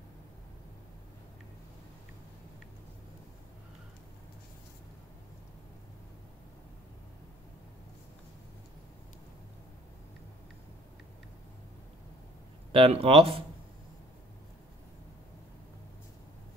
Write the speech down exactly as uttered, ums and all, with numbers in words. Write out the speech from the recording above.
Turn off.